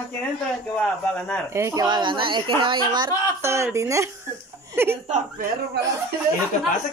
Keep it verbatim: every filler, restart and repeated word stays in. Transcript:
Quien entra es el que va, va a ganar. Es el que va a ganar, es que se va a llevar todo el dinero. Está perro para Y lo que pasa es